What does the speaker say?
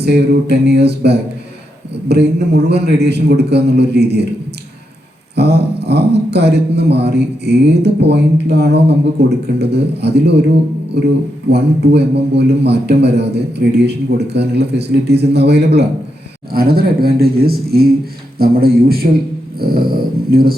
ഒരു 10 years back ബ്രെയിനിന് മുഴുവൻ radiation കൊടുക്കുക എന്നുള്ളൊരു രീതിയായിരുന്നു. ആ കാര്യത്തിൽ നിന്ന് മാറി ഏത് പോയിന്റിലാണോ നമുക്ക് കൊടുക്കേണ്ടത് അതിലൊരു 1-2 mm പോലും മാറ്റം വരാതെ റേഡിയേഷൻ കൊടുക്കാനുള്ള ഫെസിലിറ്റീസ് ഇന്ന് അവൈലബിൾ ആണ്. Another advantage is ഈ നമ്മുടെ യൂഷ്വൽ ന്യൂറോ